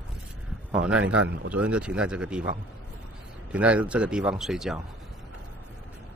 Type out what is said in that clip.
哦，那你看，我昨天就停在这个地方，停在这个地方睡觉。